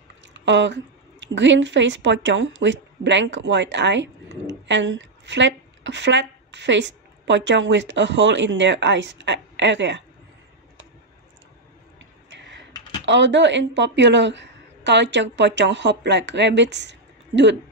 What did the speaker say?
Or green-faced pocong with blank white eye, and flat-faced pocong with a hole in their eyes area. Although in popular culture pocong hop like rabbits do.